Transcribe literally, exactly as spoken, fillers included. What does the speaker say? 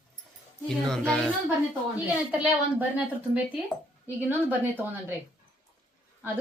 ಇನ್ನೊಂದು. ಇನ್ನೊಂದ್ ಬರ್ನಿ ತಗೊಂಡ್. ಈಗ ಏನೈತ್ರಲ್ಲ, ಒಂದ್ ಬರ್ನಿ ಹತ್ರ ತುಂಬೈತಿ. ಈಗ ಇನ್ನೊಂದ್ ಬರ್ನಿ ತಗೊಂಡನ್ರಿ. ಅದು.